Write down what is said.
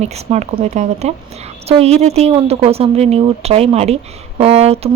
Mix ಮಾಡ್ಕೋಬೇಕಾಗುತ್ತೆ. So ಈ ರೀತಿ ಒಂದು ಕೋಸಂಬರಿ ನೀವು ಟ್ರೈ ಮಾಡಿ. ತುಂಬ.